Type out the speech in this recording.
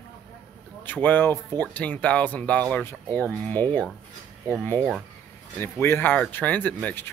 $12,000, $14,000 or more, or more. And if we had hired TransitMax